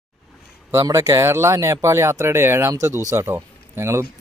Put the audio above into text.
അപ്പോൾ നമ്മുടെ കേരള നേപ്പാൾ യാത്രയുടെ 7ാമത്തെ ദിവസം കേട്ടോ. ഞങ്ങൾ.